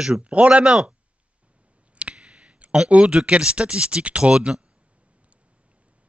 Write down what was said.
Je prends la main. En haut de quelle statistique trône?